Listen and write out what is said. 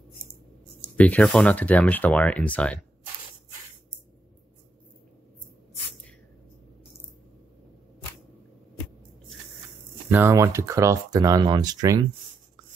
Be careful not to damage the wire inside. Now I want to cut off the nylon string.